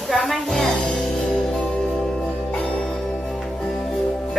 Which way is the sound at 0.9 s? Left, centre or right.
Centre.